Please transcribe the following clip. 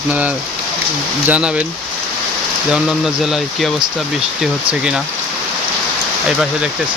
আপনারা জানাবেন যে অন্যান্য জেলায় কী অবস্থা, বৃষ্টি হচ্ছে কিনা। এই পাশে দেখতেছেন।